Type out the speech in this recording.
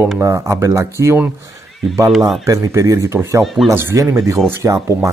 Των Αμπελακίων. Η μπάλα παίρνει περίεργη τροχιά, ο Πούλας βγαίνει με τη γροθιά από